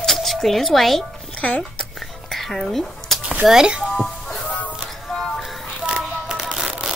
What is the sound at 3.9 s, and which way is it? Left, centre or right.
Music, centre.